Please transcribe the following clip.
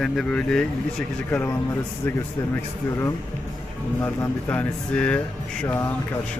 Ben de böyle ilgi çekici karavanları size göstermek istiyorum. Bunlardan bir tanesi şu an karşımda.